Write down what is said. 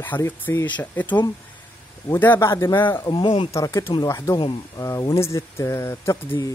الحريق في شقتهم، وده بعد ما أمهم تركتهم لوحدهم ونزلت تقضي.